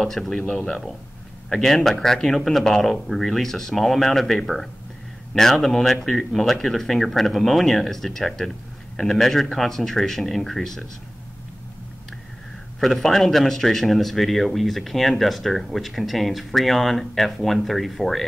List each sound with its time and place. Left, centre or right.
0.0 s speech: centre
0.4 s speech: left
1.5 s speech: centre
12.8 s speech: centre